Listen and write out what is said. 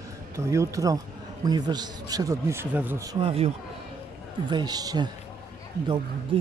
To jutro Uniwersytet Przyrodniczy we Wrocławiu. Wejście do budynku.